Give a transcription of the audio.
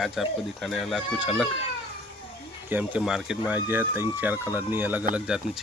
आज आपको दिखाने वाला कुछ अलग, કેમ કે માર્કેટમાં આવી ગયા ત્રણ ચાર કલરની અલગ અલગ જાતની.